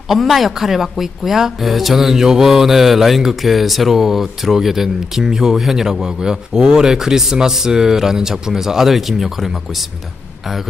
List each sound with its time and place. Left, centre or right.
0.1 s speech: centre